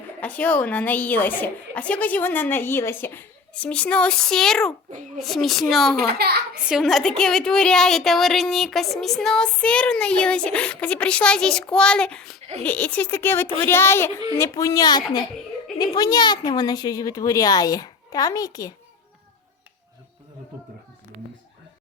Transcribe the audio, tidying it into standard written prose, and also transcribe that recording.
А що вона наїлася? А що, каже, вона наїлася? Смішного сиру? Смішного. Що вона таке витворяє, та Вероніка, смішного сиру наїлася. Каже, прийшла зі школи і щось таке витворяє непонятне. Непонятне вона щось витворяє. Та, Мікі? Зараз тут трохи сюди вниз.